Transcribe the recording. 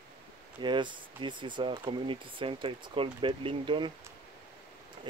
Yes, this is a community center. It's called Bedlington.